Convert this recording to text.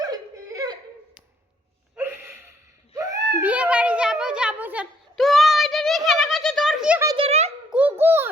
বিয়ে বাড়ি যাবো যাবো। তুই ওইটা নিয়ে খেলা করছিস, তোর কি হয়েছে রে? কুকুর।